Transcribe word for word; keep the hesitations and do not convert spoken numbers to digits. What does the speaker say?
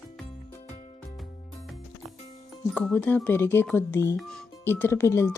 గోదా పెరిగే కొద్దీ ఇతర పిల్లలతో.